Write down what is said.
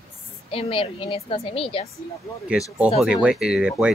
emergen estas semillas. Que es ojo de buey.